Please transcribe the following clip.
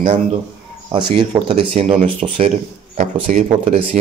A seguir fortaleciendo nuestro ser, a seguir fortaleciendo.